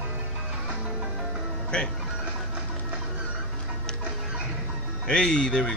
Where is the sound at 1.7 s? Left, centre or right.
Left.